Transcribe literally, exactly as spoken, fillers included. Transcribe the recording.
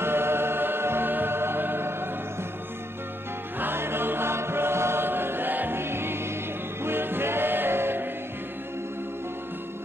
I know my brother that he will carry you.